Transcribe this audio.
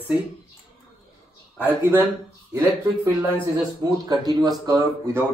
See, I have given electric field lines is a smooth continuous curve without